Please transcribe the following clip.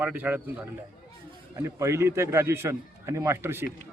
मराठी शाळेतून झालेलं आहे आणि पहिली ते ग्रॅज्युएशन आणि मास्टरशिप.